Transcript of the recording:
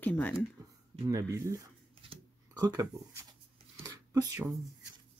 Pokémon. Nabil. Rocabot. Potion.